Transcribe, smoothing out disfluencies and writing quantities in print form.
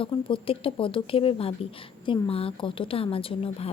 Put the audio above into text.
তখন প্রত্যেকটা পদক্ষেপে ভাবি যে মা কতটা আমার জন্য ভাবে।